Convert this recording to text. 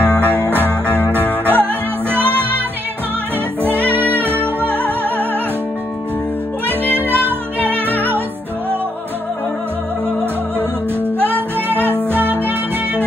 On a Sunday morning hour, when you know that I was stole, 'cause there's something in